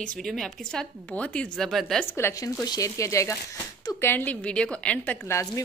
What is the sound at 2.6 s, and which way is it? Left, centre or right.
Speech, left.